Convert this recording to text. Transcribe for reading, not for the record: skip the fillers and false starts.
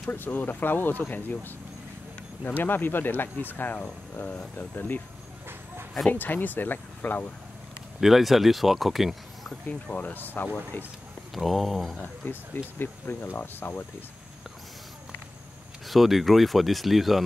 Fruits or the flower also can use. The Myanmar people, they like this kind of the leaf. I think Chinese, they like flower. They like this leaves for cooking. Cooking for the sour taste. Oh. This leaf bring a lot of sour taste. So they grow it for these leaves,